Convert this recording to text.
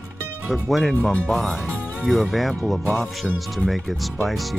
But when in Mumbai, you have ample of options to make it spicy.